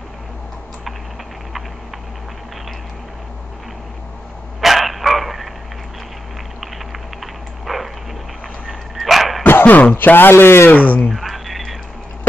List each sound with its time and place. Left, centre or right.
4.6 s dog: centre
7.6 s dog: centre
8.9 s dog: centre
9.4 s dog: left
9.9 s speech: left
10.7 s speech: left
11.1 s a sound: centre